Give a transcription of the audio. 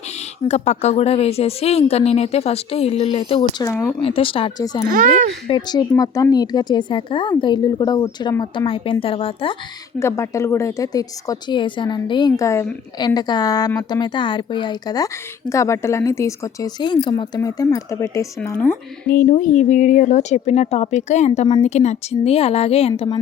ఇంకా పక్క కూడా వేసేసి ఇంకా నేనైతే ఫస్ట్ ఇల్లు అయితే ఊడ్చడం అయితే స్టార్ట్ చేశానండి. బెడ్షీట్ మొత్తం నీట్గా చేశాక ఇంకా ఇల్లులు కూడా ఊడ్చడం మొత్తం అయిపోయిన తర్వాత ఇంకా బట్టలు కూడా అయితే తెచ్చుకొచ్చి వేసానండి. ఇంకా ఎండక మొత్తం అయితే ఆరిపోయాయి కదా, ఇంకా ఆ బట్టలన్నీ తీసుకొచ్చేసి ఇంకా మొత్తం అయితే మడత పెట్టేస్తున్నాను. నేను ఈ వీడియోలో చెప్పిన టాపిక్ ఎంతమందికి నచ్చింది, అలాగే ఎంతమంది.